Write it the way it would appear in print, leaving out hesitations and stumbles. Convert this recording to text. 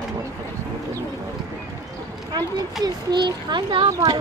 Am plictisit, hai da.